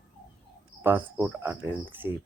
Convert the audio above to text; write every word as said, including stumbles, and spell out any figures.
Passport R N C.